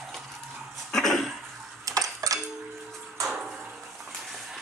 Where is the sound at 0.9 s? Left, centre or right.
Centre.